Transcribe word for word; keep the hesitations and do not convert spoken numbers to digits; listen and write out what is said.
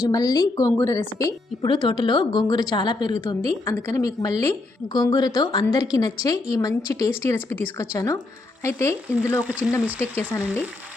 మళ్ళీ గోంగూర రెసిపీ. ఇప్పుడు తోటలో గోంగూర చాలా పెరుగుతుంది, అందుకని మీకు మళ్ళీ గోంగూరతో అందరికీ నచ్చే ఈ మంచి టేస్టీ రెసిపీ తీసుకొచ్చాను. అయితే ఇందులో ఒక చిన్న మిస్టేక్ చేశానండి.